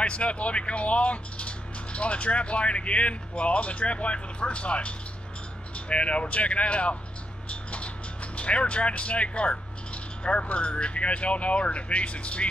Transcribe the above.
Nice enough to let me come along. We're on the trapline again. Well, on the trapline for the first time. And we're checking that out. And we're trying to snag carp. Carp are, if you guys don't know, are an invasive species.